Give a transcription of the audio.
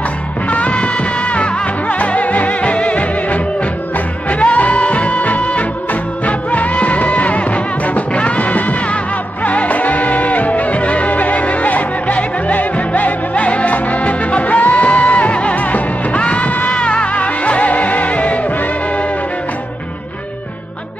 I pray.